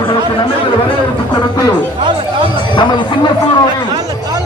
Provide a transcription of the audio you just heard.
நன்மைகளை வரவேற்பு கொடுத்து நமது சின்ன சூரூரில்.